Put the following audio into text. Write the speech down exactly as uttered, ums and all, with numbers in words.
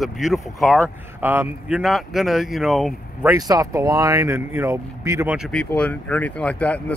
A beautiful car. Um, you're not gonna, you know, race off the line and, you know, beat a bunch of people and, or anything like that in this.